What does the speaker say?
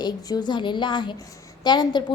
एकजीव झालेला आहे. त्यानंतर.